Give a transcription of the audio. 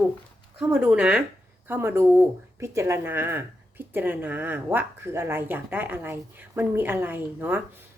เข้ามาดูนะ เข้ามาดูพิจารณา พิจารณาว่าคืออะไรอยากได้อะไร มันมีอะไรเนาะ